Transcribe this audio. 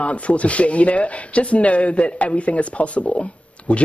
sort of thing, you know? Just know that everything is possible.